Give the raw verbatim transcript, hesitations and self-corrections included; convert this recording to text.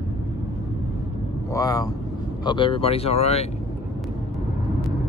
Wow. Hope everybody's all right.